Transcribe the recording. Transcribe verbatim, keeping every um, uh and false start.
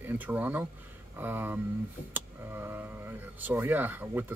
In Toronto. Um, uh, so yeah, with the